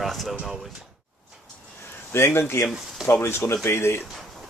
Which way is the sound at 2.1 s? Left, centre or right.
Left.